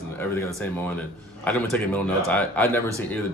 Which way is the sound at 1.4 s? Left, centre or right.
Centre.